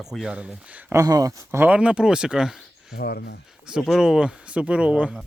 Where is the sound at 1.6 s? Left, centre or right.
Right.